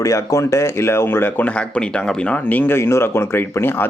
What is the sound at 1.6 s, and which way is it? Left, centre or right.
Speech, centre.